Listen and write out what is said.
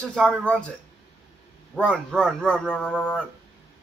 The time he runs it. Run, run, run, run, run, run, run.